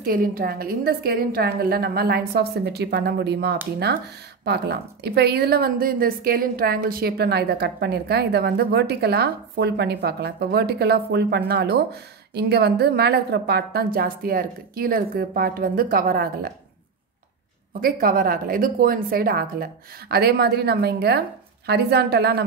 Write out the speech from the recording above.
ஸ்கேலின் triangle. இந்த ஸ்கேலின் ட்ரையாங்கிளில் நம்ம lines of symmetry பண்ண முடியுமா அப்படின்னா பார்க்கலாம். இப்போ இதில் வந்து இந்த ஸ்கேலின் ட்ரையாங்கிள் ஷேப்பில் நான் இதை கட் பண்ணியிருக்கேன். இதை வந்து வேர்ட்டிக்கலாக ஃபோல்ட் பண்ணி பார்க்கலாம். இப்போ வேர்ட்டிக்கலாக ஃபோல்ட் பண்ணாலும் இங்கே வந்து மேலே இருக்கிற பார்ட் தான் ஜாஸ்தியாக இருக்குது, கீழே இருக்கிற பார்ட் வந்து கவர் ஆகலை. ஓகே, கவர் ஆகலை, இது கோஇன்சைடு ஆகலை. அதே மாதிரி நம்ம இங்கே ஹரிசான்டலாக நம்ம